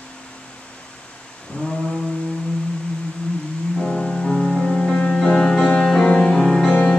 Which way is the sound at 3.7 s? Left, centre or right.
Centre.